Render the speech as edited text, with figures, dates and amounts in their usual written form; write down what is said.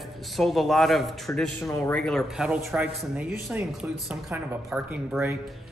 Sold a lot of traditional regular pedal trikes, and they usually include some kind of a parking brake.